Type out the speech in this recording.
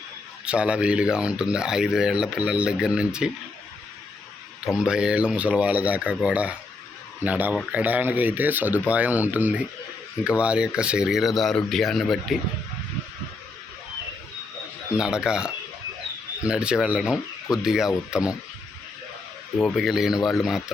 చాలా వీలుగా ఉంటుంది. 5 ఏళ్ల పిల్లల దగ్గర నుంచి 90 ఏళ్ళ ముసలి వాళ్ళ దాకా కూడా నడవడానికి అయితే సదుపాయం ఉంటుంది. ఇంకా వారి యొక్క శరీర దారుఢ్యాన్ని బట్టి నడక నడిచి వెళ్ళడం కొద్దిగా ఉత్తమం. ఓపిక లేని వాళ్ళు మాత్రం.